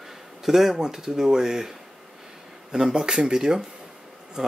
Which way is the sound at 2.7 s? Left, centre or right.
Right.